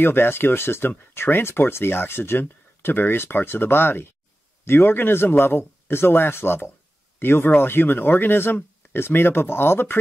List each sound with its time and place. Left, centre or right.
0.0 s speech: left